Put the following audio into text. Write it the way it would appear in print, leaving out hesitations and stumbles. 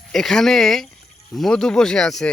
এখানে মধু বসে আছে।